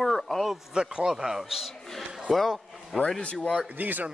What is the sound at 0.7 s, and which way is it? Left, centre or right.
Speech, centre.